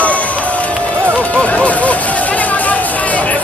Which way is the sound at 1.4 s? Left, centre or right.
Left.